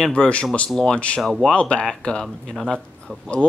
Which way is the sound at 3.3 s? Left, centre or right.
Left.